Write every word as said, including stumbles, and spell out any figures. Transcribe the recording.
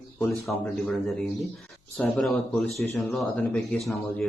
Police complaint ఇవ్వడం జరిగింది. Cyberabad police స్టేషన్లో అతనిపై కేసు నమోదు చేయడం.